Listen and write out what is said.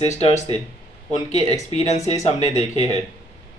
Ancestors थे, उनके experiences हमने देखे हैं।